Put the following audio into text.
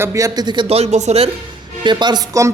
BRT থেকে 10 বছরের papers কম।